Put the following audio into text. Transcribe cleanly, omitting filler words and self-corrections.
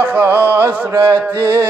Hasreti.